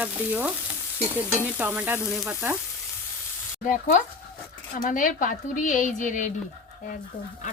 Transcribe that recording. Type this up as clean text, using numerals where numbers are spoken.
প্রিয় শীতের দিনে টমেটো ধনে পাতা। দেখো আমাদের পাতুরি এই যে রেডি একদম।